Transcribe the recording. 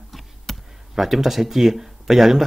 Và chúng ta sẽ chia. Bây giờ chúng ta.